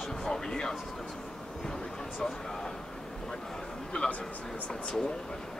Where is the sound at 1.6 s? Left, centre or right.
Left.